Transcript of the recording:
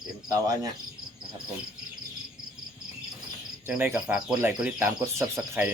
เต็มเตาอันเนี้ยนะครับผม จังได้ก็ฝากกดไลค์กดติดตามกด Subscribe.